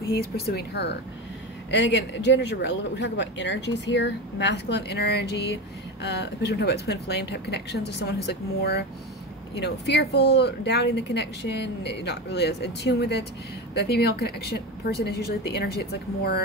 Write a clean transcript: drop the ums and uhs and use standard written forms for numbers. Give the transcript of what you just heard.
He's pursuing her. And again, gender's irrelevant. We talk about energies here. Masculine energy, especially when we talk about twin flame type connections, or someone who's like more, you know, fearful, doubting the connection, not really as in tune with it. The female connection person is usually the energy that's like more